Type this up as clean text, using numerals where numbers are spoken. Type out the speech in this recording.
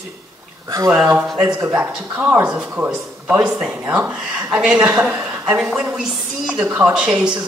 Well, let's go back to cars, of course. Boys thing, huh? I mean, when we see the car chases